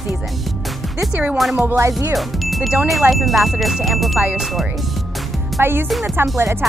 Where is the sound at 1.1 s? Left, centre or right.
Right.